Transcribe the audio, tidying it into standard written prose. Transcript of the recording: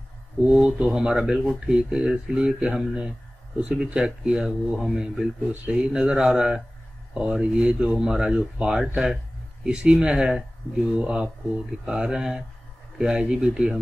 वो तो हमारा बिल्कुल ठीक है, इसलिए कि हमने उसे भी चेक किया, वो हमें बिल्कुल सही नज़र आ रहा है। और ये जो हमारा जो फॉल्ट है इसी में है जो आपको दिखा रहे हैं कि IGBT।